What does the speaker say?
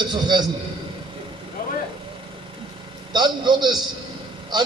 Zu fressen. Dann wird es